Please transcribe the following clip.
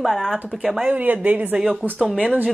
Barato, porque a maioria deles aí, ó, custam menos de